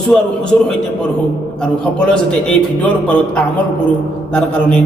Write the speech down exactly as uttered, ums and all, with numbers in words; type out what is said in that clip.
আৰু হুজুৰ সৈতে পঢ়োঁ আৰু সকলোৱে যাতে এই ভিডিঅ'ৰ ওপৰত আমল কৰোঁ, তাৰ কাৰণে।